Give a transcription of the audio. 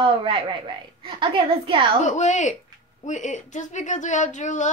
Oh, right. Okay, let's go. But wait, just because we have true love.